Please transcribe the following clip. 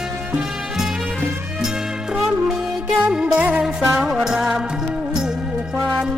เพราะมีแก้มแดงสาวรามคู่ควัน